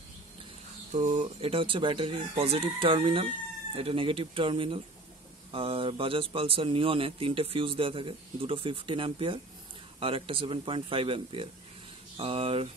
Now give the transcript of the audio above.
তো এটা হচ্ছে ব্যাটারির পজিটিভ টার্মিনাল, এটা নেগেটিভ টার্মিনাল। আর বাজাজ পালসার নিয়নে তিনটে ফিউজ দেওয়া থাকে, দুটো 15 অ্যাম্পিয়ার আর একটা 7.5 অ্যাম্পিয়ার। আর